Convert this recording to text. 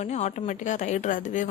ஆட்டோமேட்டிக்காக ரைடர் அதுவே.